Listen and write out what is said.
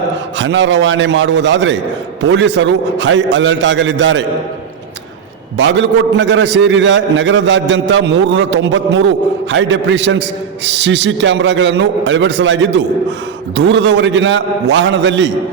ಹಣ ರವಾನೆ ಮಾಡುವುದಾದರೆ ಪೊಲೀಸರು ಹೈ ಅಲರ್ಟ್ ಆಗಲಿದ್ದಾರೆ. ಬಾಗಲಕೋಟೆ ನಗರ ಸೇರಿದ ನಗರದಾದ್ಯಂತ 393 high definitions CC ಕ್ಯಾಮೆರಾಗಳನ್ನು ಅಳವಡಿಸಲಾಗಿದ್ದು, ದೂರದವರೆಗಿನ ವಾಹನದಲ್ಲಿ.